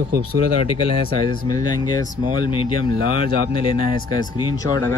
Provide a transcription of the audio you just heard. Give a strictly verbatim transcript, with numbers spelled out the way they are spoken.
खूबसूरत आर्टिकल है, साइजेस मिल जाएंगे small, medium, large. आपने लेना है इसका स्क्रीनशॉट। अगर।